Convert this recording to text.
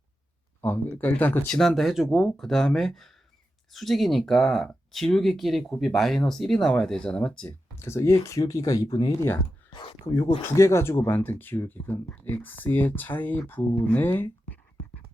그러니까 일단 그 지난다 해주고, 그 다음에 수직이니까 기울기끼리 곱이 마이너스 1이 나와야 되잖아. 맞지? 그래서 얘 기울기가 2분의 1이야. 그럼 요거 두 개 가지고 만든 기울기. 그럼 x의 차이분의